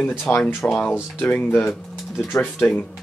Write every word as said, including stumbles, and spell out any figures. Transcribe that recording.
The time trials, doing the, the drifting.